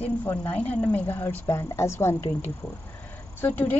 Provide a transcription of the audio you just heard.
For 900 MHz band as 124. So today